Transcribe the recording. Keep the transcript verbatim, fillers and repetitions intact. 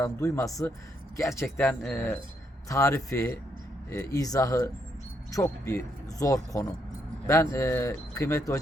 Duyması gerçekten e, tarifi, e, izahı çok bir zor konu. Ben e, kıymetli